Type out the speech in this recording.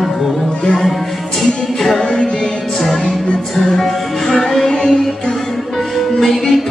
ห่วงใยที่เคยดีใจและเธอให้ กัน ไม่ได้